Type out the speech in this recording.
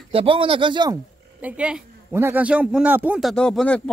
¿Te pongo una canción? ¿De qué? Una canción, una punta te voy a poner.